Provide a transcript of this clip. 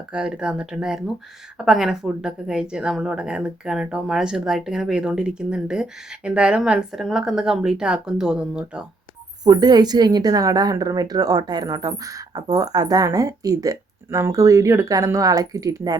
ഒക്കെ അവർ തന്നിട്ടുണ്ടായിരുന്നു. അപ്പോൾ അങ്ങനെ ഫുഡൊക്കെ കഴിച്ച് നമ്മളിവിടെ അങ്ങനെ നിൽക്കുകയാണ് കേട്ടോ. മഴ ചെറുതായിട്ട് ഇങ്ങനെ പെയ്തുകൊണ്ടിരിക്കുന്നുണ്ട്. എന്തായാലും മത്സരങ്ങളൊക്കെ ഒന്ന് കംപ്ലീറ്റ് ആക്കും തോന്നുന്നു കേട്ടോ. ഫുഡ് കഴിച്ച് കഴിഞ്ഞിട്ട് ഞങ്ങളുടെ 100 മീറ്റർ ഓട്ടമായിരുന്നു കേട്ടോ. അപ്പോൾ അതാണ് ഇത്. നമുക്ക് വീഡിയോ എടുക്കാനൊന്നും ആളെ കിട്ടിയിട്ടുണ്ടായിരുന്നില്ല.